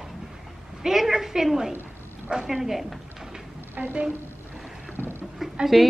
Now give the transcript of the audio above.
Finn or Finley? Or Finnegan? I think. See?